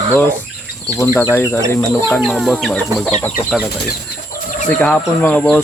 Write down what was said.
Boss, pupunta tayo sa ating manukan, mga boss, magpapatukan na tayo. Kasi kahapon, mga boss,